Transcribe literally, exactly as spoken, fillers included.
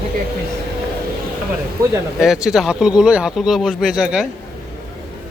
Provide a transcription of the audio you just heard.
এই হচ্ছে এটা হাতলগুলো, এই হাতলগুলো বসবে এই জায়গায়।